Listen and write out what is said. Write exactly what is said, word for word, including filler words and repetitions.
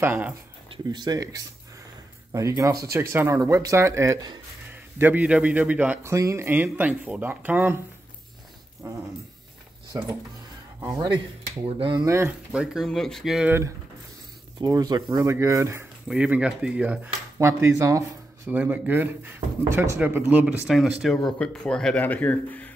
Five two six. Uh, you can also check us out on our website at w w w dot clean and thankful dot com. Um, so, alrighty, we're done there. Break room looks good. Floors look really good. We even got the uh, wipe these off so they look good. I'll touch it up with a little bit of stainless steel real quick before I head out of here.